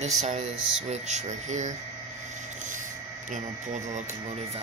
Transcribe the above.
This side of the switch right here. And I'm gonna pull the locomotive out.